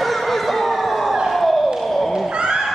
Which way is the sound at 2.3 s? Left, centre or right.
Centre.